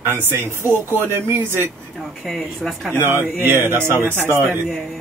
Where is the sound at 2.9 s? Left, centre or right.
Right.